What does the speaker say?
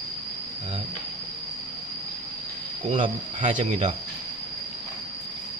Đấy. Cũng là 200.000 đồng.